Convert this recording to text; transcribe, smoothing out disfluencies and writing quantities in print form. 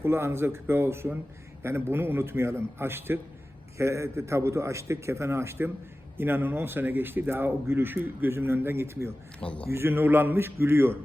Kulağınıza küpe olsun. Yani bunu unutmayalım. Açtık, tabutu açtık, kefeni açtım. İnanın 10 sene geçti, daha o gülüşü gözümün önünden gitmiyor. Allah. Yüzü nurlanmış, gülüyor.